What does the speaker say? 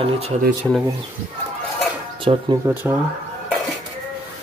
छँदैछैन कि चटनीको छ।